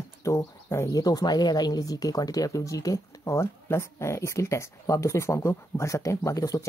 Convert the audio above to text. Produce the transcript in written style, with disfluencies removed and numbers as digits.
तो ये तो उसमें आएगा ही आएगा, English GK, quantitative aptitude GK और plus skill test. तो आप दोस्तों इस फॉर्म को भर सकते हैं। बाकी दोस्तों।